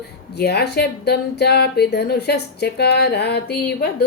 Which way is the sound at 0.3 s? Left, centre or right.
Left.